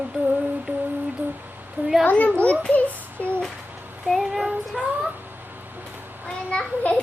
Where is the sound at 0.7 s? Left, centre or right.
Right.